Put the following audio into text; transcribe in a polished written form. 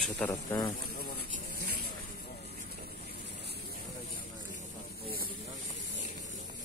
O'sha tarafdan.